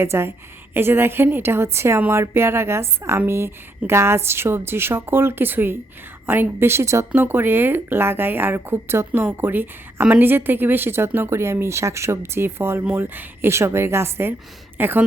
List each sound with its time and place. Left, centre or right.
0.0 s speech: right
7.1 s speech: right